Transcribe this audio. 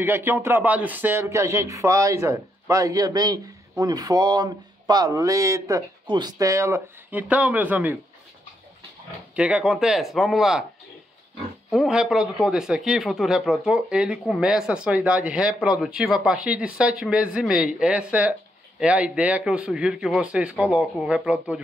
Aqui é um trabalho sério que a gente faz, ó. Barriguinha bem uniforme, paleta, costela. Então, meus amigos, o que que acontece? Vamos lá. Um reprodutor desse aqui, futuro reprodutor, ele começa a sua idade reprodutiva a partir de 7 meses e meio. Essa é a ideia que eu sugiro que vocês coloquem o reprodutor de